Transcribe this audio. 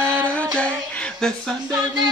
Saturday, then Sunday we.